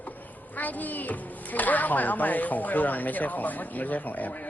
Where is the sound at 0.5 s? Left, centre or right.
Left.